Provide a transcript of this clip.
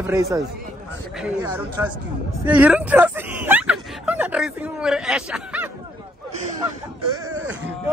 Racers. Yeah, I don't trust you. Yeah, you don't trust me. I'm not racing with Ash.